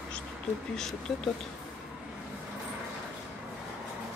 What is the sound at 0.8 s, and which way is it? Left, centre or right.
Speech, centre.